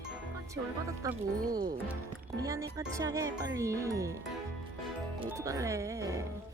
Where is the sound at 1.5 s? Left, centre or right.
Centre.